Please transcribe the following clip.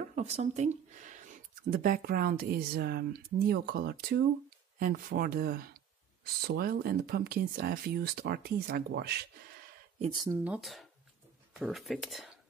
Of something. The background is Neocolor 2, and for the soil and the pumpkins I've used Arteza gouache. It's not perfect.